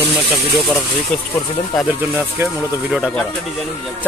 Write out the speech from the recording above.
জন্য একটা ভিডিও করার রিকোয়েস্ট করছিলেন, তাদের জন্য আজকে মূলত ভিডিওটা করা।